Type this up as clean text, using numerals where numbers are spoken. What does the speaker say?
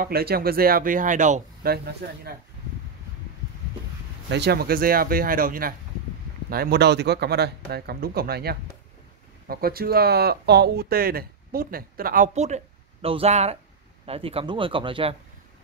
Lấy cho em cái dây AV hai đầu. Đây nó sẽ là như này. Lấy cho em một cái dây AV hai đầu như này. Đấy, một đầu thì có cắm vào đây. Đây, cắm đúng cổng này nhá. Nó có chữ OUT này, put này, tức là output đấy, đầu ra đấy. Đấy thì cắm đúng vào cổng này cho em.